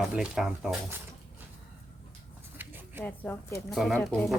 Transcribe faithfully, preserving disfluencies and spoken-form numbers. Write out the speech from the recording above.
เลขตามต่อ แปดสองเจ็ด ตอนนั้นผมก็